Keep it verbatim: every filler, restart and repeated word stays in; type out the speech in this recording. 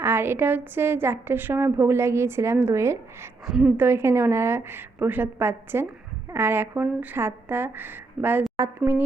আর এটা হচ্ছে চারটের সময় ভোগ লাগিয়েছিলাম দইয়ের, তো এখানে ওনারা প্রসাদ পাচ্ছেন। আর এখন সাতটা বা সাত মিনিট।